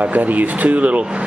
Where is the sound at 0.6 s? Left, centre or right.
Right.